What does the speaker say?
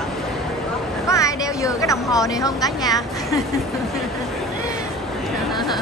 Có ai đeo vừa cái đồng hồ này không cả nhà?